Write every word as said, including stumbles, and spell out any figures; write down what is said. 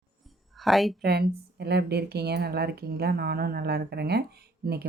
Hi friends, எல்லாம் எப்படி இருக்கீங்க? நல்லா இருக்கீங்களா? நானும் நல்லா இருக்கிறேங்க. இன்றைக்கி.